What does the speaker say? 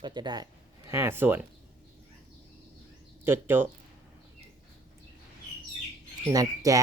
ก็จะได้ 5 ส่วน โจะโจะ นะจ๊ะ